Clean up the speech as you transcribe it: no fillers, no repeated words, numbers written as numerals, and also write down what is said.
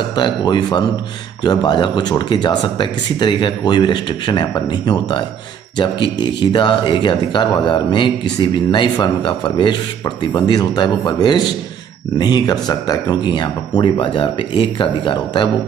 सकता है, कोई फर्म जो है बाजार को छोड़ के जा सकता है, किसी तरीके का कोई भी रेस्ट्रिक्शन यहाँ पर नहीं होता है। जबकि एक ही अधिकार बाजार में किसी भी नई फर्म का प्रवेश प्रतिबंधित होता है, वो प्रवेश नहीं कर सकता, क्योंकि यहाँ पर पूरे बाजार पे एक का अधिकार होता है, वो।